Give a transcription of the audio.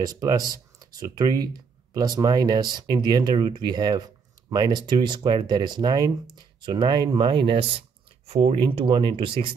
Is plus, so 3 plus minus, in the under root we have minus 3 squared, that is 9. So 9 minus 4 into 1 into 6,